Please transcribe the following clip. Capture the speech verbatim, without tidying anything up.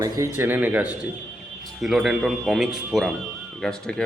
অনেকেই চেনেন এই গাছটি, philodendron comics forum. গাছটাকে।